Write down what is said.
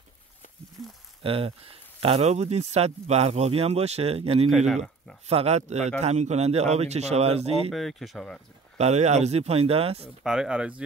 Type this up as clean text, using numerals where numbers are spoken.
قرار بود این سد برق‌آبی هم باشه؟ یعنی نه. فقط تامین کننده آب کشاورزی، آب کشاورزی برای اراضی پایین دست، برای اراضی.